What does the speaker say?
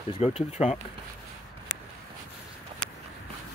is go to the trunk.